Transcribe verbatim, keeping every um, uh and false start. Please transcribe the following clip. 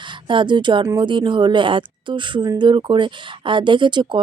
দাদুর জন্মদিন হলো এত সুন্দর করে। আর দেখেছো।